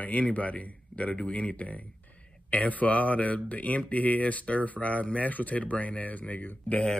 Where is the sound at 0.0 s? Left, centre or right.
Left.